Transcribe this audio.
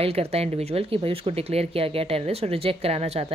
करता है इंडिविजुअल कि भाई उसको डिक्लेयर किया गया टेररिस्ट और रिजेक्ट कराना चाहता है।